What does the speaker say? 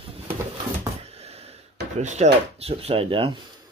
For a start, it's upside down.